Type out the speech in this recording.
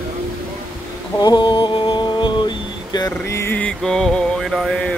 ¡Ay, qué rico! Mira.